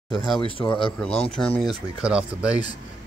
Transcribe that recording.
So how we store our okra long term is we cut off the base.